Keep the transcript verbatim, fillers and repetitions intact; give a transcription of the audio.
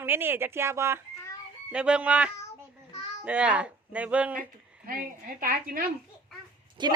นี่นี่จักเทียบ่ ได้เบิ่งบ่ เด้อได้เบิ่ง ให้ให้ตากินน้ำ กิน